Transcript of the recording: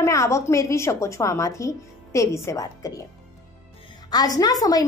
તમે આવક મેળવી શકો છો આમાંથી, તે વિશે વાત કરીએ. આજના સમયમાં.